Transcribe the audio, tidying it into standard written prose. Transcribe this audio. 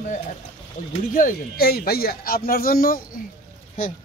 ঘুরি খাইবেন। এই ভাইয়া আপনার জন্য। হ্যাঁ।